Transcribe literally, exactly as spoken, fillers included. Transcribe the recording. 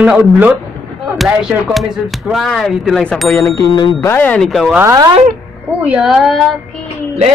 Naudlot. Like, share, comment, subscribe. Dito lang sa Kuya ng King ng Bayan. Ikaw ang Kuya King.